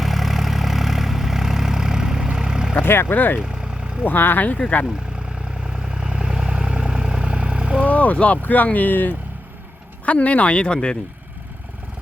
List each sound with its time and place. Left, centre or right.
0.0 s vehicle: centre
2.8 s speech: left
3.2 s speech: left
3.4 s vehicle: right
4.0 s speech: left
5.6 s vehicle: centre
7.9 s speech: left
10.1 s speech: left